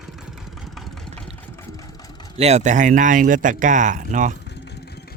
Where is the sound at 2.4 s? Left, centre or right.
Right.